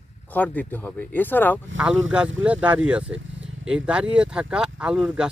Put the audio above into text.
খড় দিতে হবে। এছাড়াও আলুর গাছগুলো দাঁড়িয়ে আছে, এই দাঁড়িয়ে থাকা আলুর গাছ।